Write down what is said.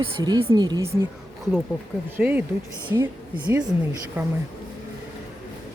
Ось різні хлоповки вже йдуть всі зі знижками.